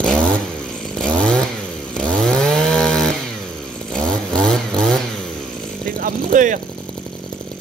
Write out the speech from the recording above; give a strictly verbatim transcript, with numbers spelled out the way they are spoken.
Tiếng ấm ghê.